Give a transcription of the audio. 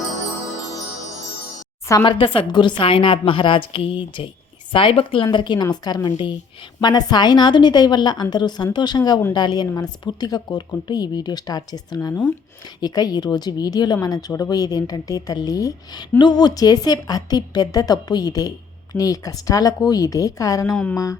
సమర్థ సద్గురు సాయినాథ్ మహారాజ్కి జై. సాయి భక్తులందరికీ నమస్కారం అండి. మన సాయినాథుని దయ వల్ల అందరూ సంతోషంగా ఉండాలి అని మనస్ఫూర్తిగా కోరుకుంటూ ఈ వీడియో స్టార్ట్ చేస్తున్నాను. ఇక ఈరోజు వీడియోలో మనం చూడబోయేది ఏంటంటే, తల్లి నువ్వు చేసే అతి పెద్ద తప్పు ఇదే, నీ కష్టాలకు ఇదే కారణం అమ్మా.